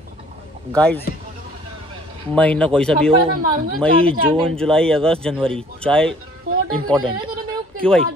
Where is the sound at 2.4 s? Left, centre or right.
Centre.